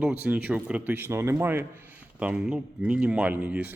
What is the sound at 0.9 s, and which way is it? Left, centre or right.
Speech, right.